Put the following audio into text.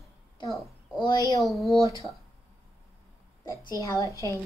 The oil water. Let's see how it changes.